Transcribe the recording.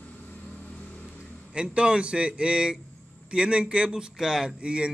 Entonces, tienen que buscar y